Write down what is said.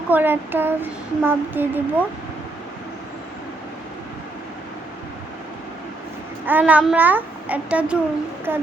করে একটা মাপ দিয়ে দিব। আর আমরা একটা ঝুমকা।